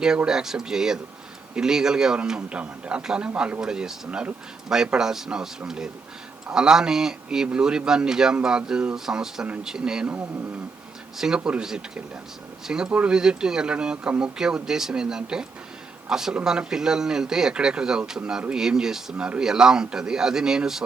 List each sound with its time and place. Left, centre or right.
0.3 s a man's voice: centre
11.2 s a man's voice: centre